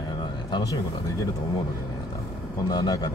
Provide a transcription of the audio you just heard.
まあね、楽しむことができると思うのでね、多分こんな中で。